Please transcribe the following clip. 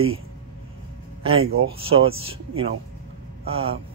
Angle, so it's, you know,